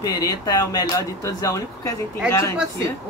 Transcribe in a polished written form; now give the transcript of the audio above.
Peretta é o melhor de todos, é o único que a gente tem garantia. Tipo assim,